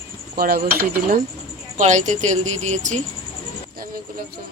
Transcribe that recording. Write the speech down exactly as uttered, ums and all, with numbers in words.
কড়া বসিয়ে দিলাম, কড়াইতে তেল দিয়ে দিয়েছি। আমি গোলাপ জামুন।